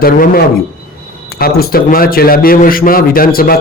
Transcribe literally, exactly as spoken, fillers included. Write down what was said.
ધરવામાં આવ્યું. આ પુસ્તકમાં છેલ્લા બે વર્ષમાં વિધાનસભા.